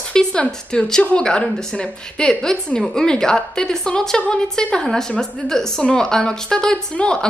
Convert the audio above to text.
フリースランドという地方があるんですね。で、ドイツにも海があって、で、その地方について話します。で、北ドイツの